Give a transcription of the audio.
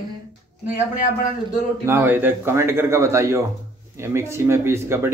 नहीं, अपने आप बना दो, दो रोटी ना भाई, देख, कमेंट करके बताइयो, ये मिक्सी में पीस के बढ़िया।